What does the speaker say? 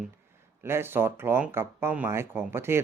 และสอดคล้องกับเป้าหมายของประเทศ